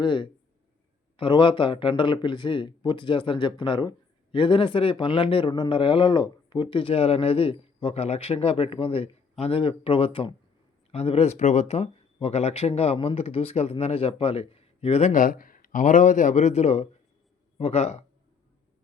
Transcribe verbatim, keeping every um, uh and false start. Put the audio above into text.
తరువాత టెండర్లు పిలిచి పూర్తి చేస్తారని చెప్తున్నారు. ఏదైనా సరే ఈ పనులన్నీ రెండున్నర ఏళ్లలో పూర్తి చేయాలనేది ఒక లక్ష్యంగా పెట్టుకుంది ఆంధ్రప్రదేశ్ ప్రభుత్వం. ఆంధ్రప్రదేశ్ ప్రభుత్వం ఒక లక్ష్యంగా ముందుకు దూసుకెళ్తుందనే చెప్పాలి. ఈ విధంగా అమరావతి అభివృద్ధిలో ఒక.